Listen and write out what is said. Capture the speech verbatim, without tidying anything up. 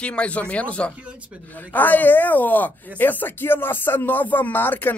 Aqui mais ou menos, ó. Aqui antes, Pedrinho, olha aqui, ó. Ah, é, ó. Essa. Essa aqui é a nossa nova marca.